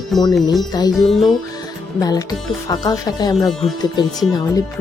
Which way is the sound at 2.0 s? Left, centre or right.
Centre.